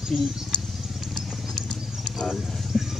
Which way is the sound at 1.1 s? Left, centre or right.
Centre.